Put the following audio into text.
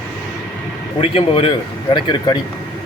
കുടിക്കുമ്പോൾ ഒരു ഇടയ്ക്കൊരു കടി.